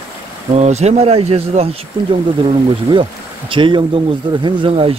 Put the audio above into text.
새말 IC에서도 한 10분 정도 들어오는 곳이고요. 제2영동고속도로 횡성 IC.